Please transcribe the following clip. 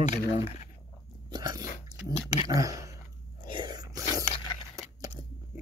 Again.